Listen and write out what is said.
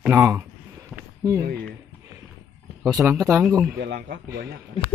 Nah. Iya. Oh iya. Kalau selangkah tanggung. Tiga langkah kebanyakan.